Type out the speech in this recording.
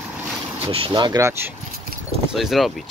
Coś nagrać, coś zrobić.